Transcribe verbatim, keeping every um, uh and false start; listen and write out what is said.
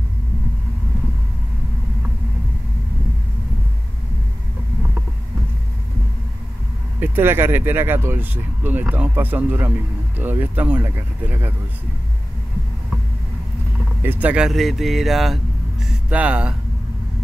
Esta es la carretera catorce, donde estamos pasando ahora mismo. Todavía estamos en la carretera catorce. Esta carretera está